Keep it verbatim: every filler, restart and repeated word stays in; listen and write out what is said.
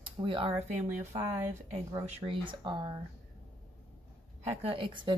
We are a family of five and groceries are hecka expensive.